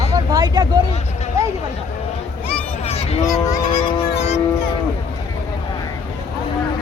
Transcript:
আমার ভাইটা গরিব, এই যে ভাইটা।